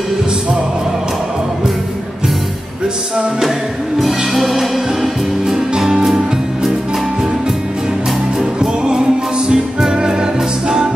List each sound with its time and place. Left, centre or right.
4.0 s music: centre
8.4 s music: centre